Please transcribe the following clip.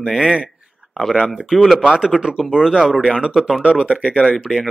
இருந்தேன். அவர் அந்த கியூல பார்த்துக்கிட்டு இருக்கும் பொழுது அவருடைய அணுக்க தொண்டர் ஒருத்தர் கேட்கிறார், இப்படி எங்களை